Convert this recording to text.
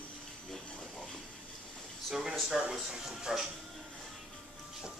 You're quite welcome. So we're going to start with some compression.